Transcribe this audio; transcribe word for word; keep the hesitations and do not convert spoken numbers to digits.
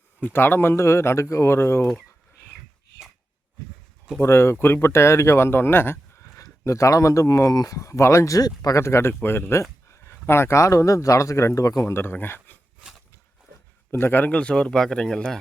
தடம் வந்து நடுக்க ஒரு ஒரு குறிப்பிட்ட ஏரியா வந்தோடனே இந்த தடம் வந்து வளைஞ்சு பக்கத்து காட்டுக்கு போயிடுது. ஆனால் காடு வந்து இந்த தடத்துக்கு ரெண்டு பக்கம் வந்துடுதுங்க. இந்த கருங்கல் சுவர் பார்க்குறீங்கல்ல.